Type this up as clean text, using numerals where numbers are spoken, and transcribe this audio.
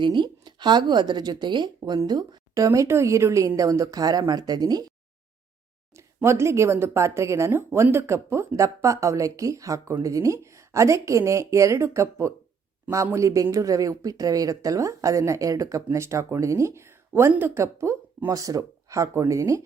ಹಾಗೂ ಅದರ ಜೊತೆಗೆ ಒಂದು ಟೊಮೆಟೊ ಈರುಳ್ಳಿಯಿಂದ ಒಂದು ಖಾರ ಮಾಡ್ತಾಯಿದ್ದೀನಿ. ಮೊದಲಿಗೆ ಒಂದು ಪಾತ್ರೆಗೆ ನಾನು 1 ಕಪ್ಪು ದಪ್ಪ ಅವಲಕ್ಕಿ ಹಾಕ್ಕೊಂಡಿದ್ದೀನಿ. ಅದಕ್ಕೇ 2 ಕಪ್ಪು ಮಾಮೂಲಿ ಬೆಂಗಳೂರು ರವೆ, ಉಪ್ಪಿಟ್ಟು ರವೆ ಇರುತ್ತಲ್ವ, ಅದನ್ನು 2 ಕಪ್ನಷ್ಟು ಹಾಕ್ಕೊಂಡಿದ್ದೀನಿ. 1 ಕಪ್ಪು ಮೊಸರು ಹಾಕ್ಕೊಂಡಿದ್ದೀನಿ.